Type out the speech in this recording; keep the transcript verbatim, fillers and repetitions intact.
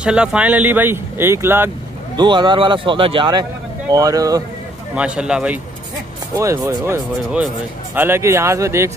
माशाल्लाह फाइनली भाई एक लाख दो हज़ार वाला सौदा जा रहा है। और माशाल्लाह भाई ओए होए होए होए होए होए, हालांकि यहाँ से देख।